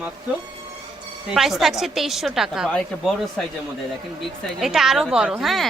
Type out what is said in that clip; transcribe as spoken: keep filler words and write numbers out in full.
মাত্র প্রাইস থাকছে তেইশশো টাকা। তারপর আরেকটা বড় সাইজের মধ্যে দেখেন, বিগ সাইজের। এটা আরো বড়, হ্যাঁ।